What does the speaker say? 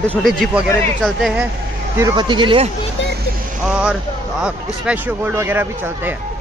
छोटे छोटे जीप वगैरह भी चलते हैं तिरुपति के लिए, और स्पेशियो गोल्ड वगैरह भी चलते हैं।